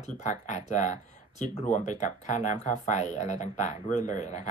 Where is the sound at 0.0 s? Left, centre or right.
Left.